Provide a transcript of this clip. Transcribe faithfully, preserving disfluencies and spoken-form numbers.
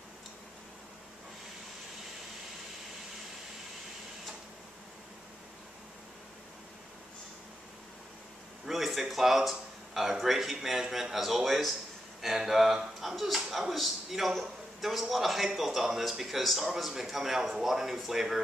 Really thick clouds, uh, great heat management as always, and uh, I'm just, I was, you know, there was a lot of hype built on this because Starbucks has been coming out with a lot of new flavors.